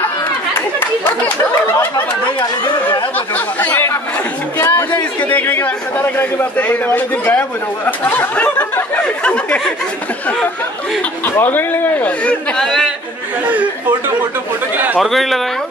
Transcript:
अपना बर्थडे वाले दिन गायब हो जाऊंगा। मुझे इसके देखने के बाद पता लग रहा है कि मैं अपने बर्थडे वाले दिन गायब हो जाऊंगा। और कोई नहीं लगाएगा? Photo photo photo क्या? और कोई नहीं लगाएगा?